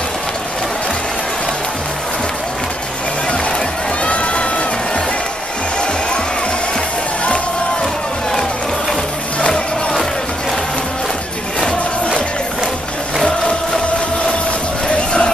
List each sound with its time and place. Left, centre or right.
4.0 s music: left
7.8 s music: centre
14.9 s music: left